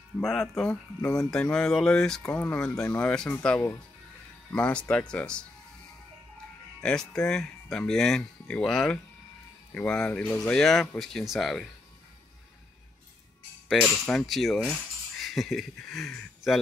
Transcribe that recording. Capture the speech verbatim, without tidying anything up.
Barato, noventa y nueve dólares con noventa y nueve centavos, más taxas. Este también, igual, igual. Y los de allá, pues quién sabe. Pero están chidos, ¿eh? Sale.